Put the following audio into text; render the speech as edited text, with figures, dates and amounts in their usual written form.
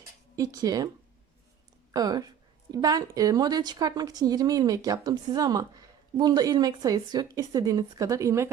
2, ör. Ben modeli çıkartmak için 20 ilmek yaptım size ama bunda ilmek sayısı yok. İstediğiniz kadar ilmek.